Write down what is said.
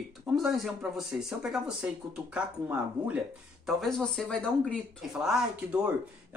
Vamos dar um exemplo para vocês. Se eu pegar você e cutucar com uma agulha, talvez você vai dar um grito e falar, ai, que dor.